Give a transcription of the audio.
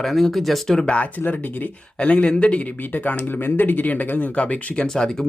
നിങ്ങൾക്ക് ജസ്റ്റ് ഒരു bachelor degree അല്ലെങ്കിൽ എന്ത് ഡിഗ്രി, BTech ആണെങ്കിലും എന്ത് ഡിഗ്രി ഉണ്ടെങ്കിലും നിങ്ങൾക്ക് അപേക്ഷിക്കാൻ സാധിക്കും.